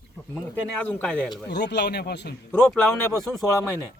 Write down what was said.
मग त्याने अजून काय द्यायला पाहिजे? रोप लावण्यापासून. रोप लावण्यापासून 16 महिने.